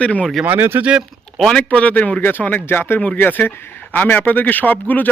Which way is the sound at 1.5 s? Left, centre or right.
Centre.